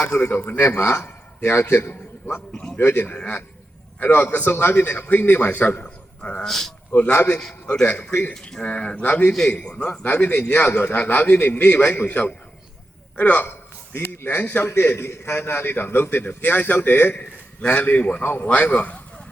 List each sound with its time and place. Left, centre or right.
0.0 s a man's voice: left
6.4 s a man's voice: centre
6.9 s a man's voice: left
8.3 s a man's voice: centre
9.0 s a man's voice: left
13.5 s a sound: left
14.8 s a man's voice: left
17.6 s a man's voice: left